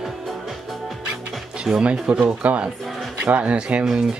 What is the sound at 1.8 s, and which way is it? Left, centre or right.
Speech, right.